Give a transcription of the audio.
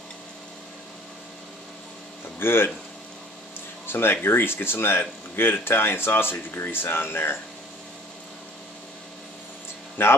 Good. Some of that grease. Get some of that good Italian sausage grease on there. Now,